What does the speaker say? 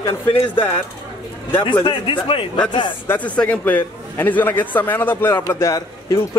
Can finish that plate. This plate, that's his second plate, and he's gonna get some another plate after that. He will.